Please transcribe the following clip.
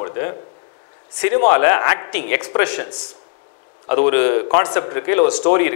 பொழுது சினிமாவில் acting expressions, அது ஒரு கான்செப்ட் இருக்குது, இல்லை ஒரு ஸ்டோரி.